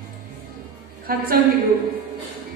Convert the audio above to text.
Khat chau hi lu.